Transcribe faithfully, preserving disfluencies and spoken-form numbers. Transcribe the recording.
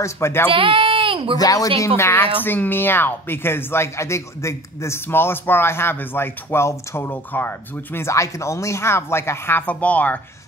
But that would be, that Dang, we're really would be thankful for you. maxing me out because like I think the, the smallest bar I have is like twelve total carbs, which means I can only have like a half a bar.